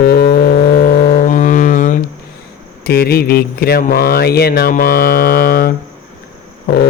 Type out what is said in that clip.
ஓம் திரிவிக்ரமாய நம.